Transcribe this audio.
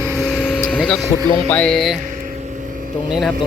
อันนี้ก็ขุดลงไป ตรงนี้นะครับตรง